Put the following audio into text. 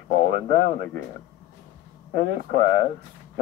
Falling down again. And it cries.